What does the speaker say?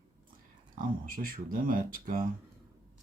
A może siódemeczka.